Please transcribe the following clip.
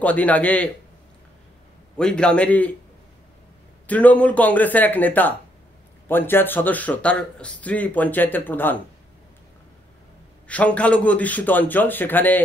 কদিন আগে ওই গ্রামেরই তৃণমূল কংগ্রেসের এক নেতা, পঞ্চায়েত সদস্য, তার স্ত্রী পঞ্চায়েতের প্রধান, সংখ্যালঘু অধ্যুষিত অঞ্চল, সেখানে।